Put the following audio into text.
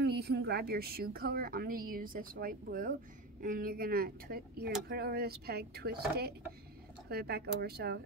You can grab your shoe cover. I'm going to use this light blue, and you're going to put it over this peg, twist it, put it back over so.